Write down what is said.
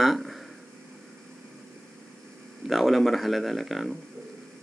Da wala marhala dala kanu.